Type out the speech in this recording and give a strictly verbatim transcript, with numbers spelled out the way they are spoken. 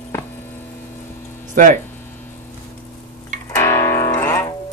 Stay.